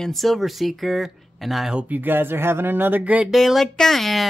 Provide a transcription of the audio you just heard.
And Silverseeker, and I hope you guys are having another great day like I am.